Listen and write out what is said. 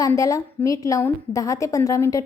कांद्याला मीठ लावून 10 ते 15 मिनिटं.